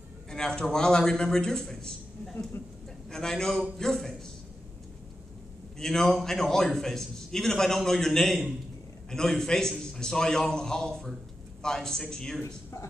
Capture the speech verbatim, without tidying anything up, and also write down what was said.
And after a while, I remembered your face. And I know your face. You know, I know all your faces. Even if I don't know your name, I know your faces. I saw y'all in the hall for five, six years.